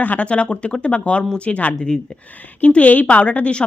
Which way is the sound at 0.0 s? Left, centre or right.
Left.